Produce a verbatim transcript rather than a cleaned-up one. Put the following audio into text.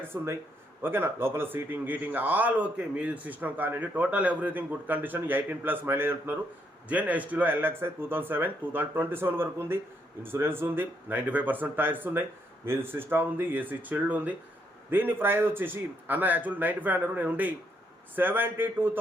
ఉన్నాయి ఓకేనా లోపల seating గీటింగ్ all okay music system కానివ్వండి total everything good condition eighteen plus mileage అంటున్నారు జెన్ ఎస్టిలో LXi two thousand seven two thousand twenty seven వరకు ఉంది ఇన్సూరెన్స్ ఉంది ninety five percent tyres ఉన్నాయి మ్యూజిక్ సిస్టమ్ ఉంది ఏసీ చిల్డ్ ఉంది దీని ప్రైస్ వచ్చేసి అన్న actual ninety five అన్నారు నేను ఉండి సెవెంటీ టూ.